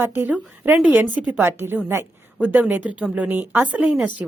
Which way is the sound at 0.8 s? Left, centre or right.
Centre.